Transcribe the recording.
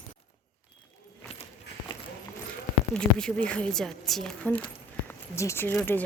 জুবি জুবি হয়ে যাচ্ছি এখন জিটি রোডে।